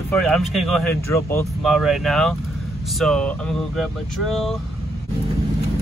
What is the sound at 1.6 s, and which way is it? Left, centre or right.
Speech, centre.